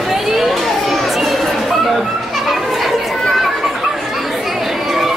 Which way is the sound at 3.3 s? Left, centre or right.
Centre.